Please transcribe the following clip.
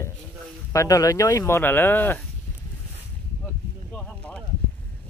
Ban đầu là nhỏ ít món nào là.